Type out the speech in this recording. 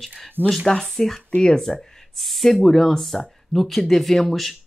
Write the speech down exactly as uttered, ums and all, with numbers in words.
Nos dá certeza, segurança no que devemos.